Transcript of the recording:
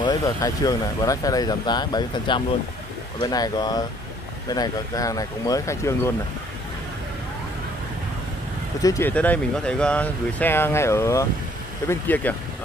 Mới vừa khai trương này, Black Friday giảm giá 70% luôn. Ở bên này có cửa hàng này cũng mới khai trương luôn này. Cô chú chị tới đây mình có thể gửi xe ngay ở phía bên kia kìa.